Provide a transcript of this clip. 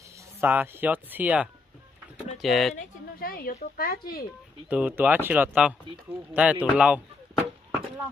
Xa xót xia. Chế tụ chỉ là tao, tay tụ lâu.